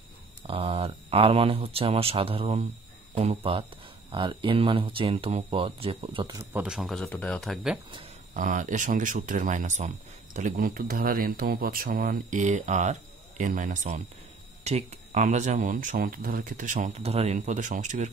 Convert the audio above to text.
আর আর মানে হচ্ছে আমার সাধারণ অনুপাত, আর এন মানে হচ্ছে এনতম পদ, যে যত পদ সংখ্যা যত দেওয়া থাকবে, আর এর সঙ্গে সূত্রের -1। তাহলে গুণোত্তর ধারার এনতম পদ সমান a r n minus 1। ঠিক আমরা যেমন সমান্তর ধারার ক্ষেত্রে সমান্তর ধারার এন পদের সমষ্টি বের